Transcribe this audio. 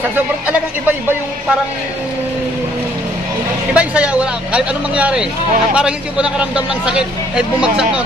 Sa sobrang talagang iba-iba yung parang iba yung saya, wala, kahit anong mangyari. Parang hindi ko nakaramdam ng sakit kahit bumagsak no.